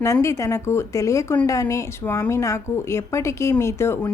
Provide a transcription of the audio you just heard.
నంది తనకు తెలియకుండానే, స్వామి, నాకు ఎప్పటికీ మీతో.